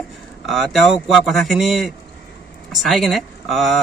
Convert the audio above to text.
তেওঁ কোৱা কথাখিনি চাই কিনে।